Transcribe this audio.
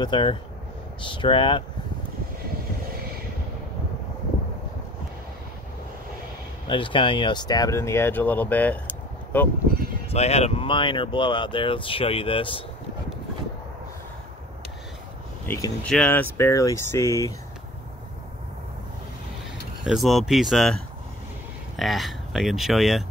With our strap. I just kind of, you know, stab it in the edge a little bit. Oh, so I had a minor blowout there. Let's show you this. You can just barely see this little piece of, if I can show you.